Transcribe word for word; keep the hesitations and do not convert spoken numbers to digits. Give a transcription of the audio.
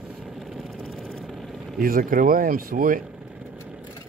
И закрываем свой.